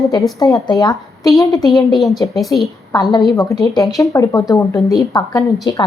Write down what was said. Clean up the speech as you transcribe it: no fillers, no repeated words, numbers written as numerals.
తెలుస్తాయి అత్తయ్య, తీయండి తీయండి అని చెప్పేసి పల్లవి ఒకటి టెన్షన్ పడిపోతూ ఉంటుంది. పక్క నుంచి.